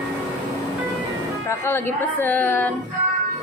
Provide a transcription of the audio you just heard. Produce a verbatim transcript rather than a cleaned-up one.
Raka lagi pesen.